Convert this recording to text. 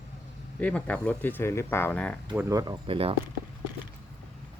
เอ๊ะมากลับรถเฉยๆหรือเปล่านะฮะวนรถออกไปแล้ว